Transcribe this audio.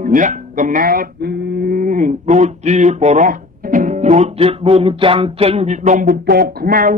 ញាក់កំណើតដូចជាបរោះ ដូចជាដួងច័ន្ទចេញពីដុំពពកខ្មៅ។